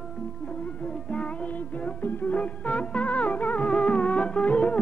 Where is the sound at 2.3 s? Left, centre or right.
Left.